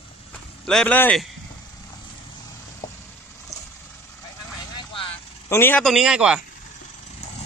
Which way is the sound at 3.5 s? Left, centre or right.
Centre.